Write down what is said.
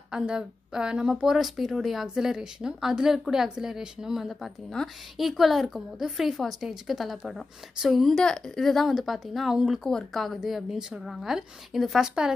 அந்த நம்ம போகிற ஸ்பீடோடைய அக்சலரேஷனும் அதில் இருக்கக்கூடிய அக்சலரேஷனும் வந்து பார்த்திங்கன்னா ஈக்குவலாக இருக்கும் போது ஃப்ரீ ஃபால் ஸ்டேஜுக்கு தள்ளப்படுறோம். ஸோ இந்த இதுதான் வந்து பார்த்திங்கன்னா அவங்களுக்கும் ஒர்க் ஆகுது அப்படின்னு சொல்கிறாங்க. இந்த ஃபஸ்ட்.